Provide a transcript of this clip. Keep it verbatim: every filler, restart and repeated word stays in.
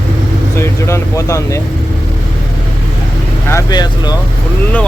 So ఇటు చూడండి, పోతుంది. హ్యాపీ అసలు ఫుల్.